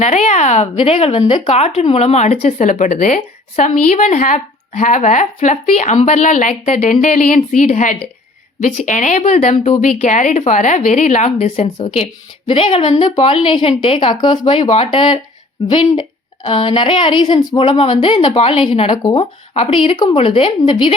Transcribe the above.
நிறையா விதைகள் வந்து காற்றின் மூலமாக அடிச்சு செல்லப்படுது. Some even have a fluffy umbrella like the dandelion seed head, which enable them to be carried for a very long distance. Okay, விதைகள் வந்து pollination occurs by water, wind, நிறையா reasons மூலமாக வந்து இந்த பாலினேஷன் நடக்கும். அப்படி இருக்கும் பொழுது இந்த விதை